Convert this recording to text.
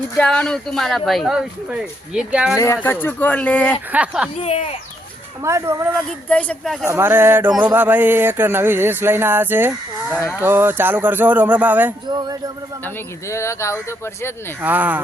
ગીત ગાવાનું હતું મારા ભાઈ, ગીત ગાવાનું લે હતું. કચુકો લે. લે, અમારા ડોમરોબા ગીત ગાઈ શકતા છે. અમારે ડોમરોબા ભાઈ એક નવી રીલ્સ લઈને આવ્યા છે, તો ચાલુ કરશો ડોમરોબા હવે? જો હવે ડોમરોબા. તમે કીધું એ ગાવું તો પડશે જ ને. હા.